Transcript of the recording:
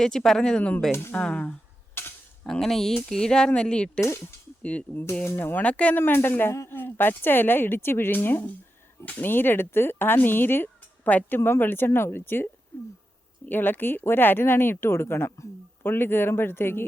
ചേച്ചി പറഞ്ഞത് മുമ്പേ. അങ്ങനെ ഈ കീഴാർ നെല്ലി ഇട്ട് പിന്നെ ഉണക്കയൊന്നും വേണ്ടല്ല, പച്ച ഇല ഇടിച്ച് പിഴിഞ്ഞ് നീരെടുത്ത് ആ നീര് പറ്റുമ്പം വെളിച്ചെണ്ണ ഒഴിച്ച് ഇളക്കി ഒരു അരിനണി ഇട്ട് കൊടുക്കണം. പൊള്ളി കയറുമ്പോഴത്തേക്ക്.